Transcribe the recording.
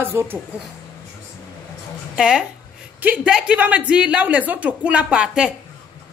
Autres coups. Hein? Dès qu'il va me dire là où les autres coups là partaient.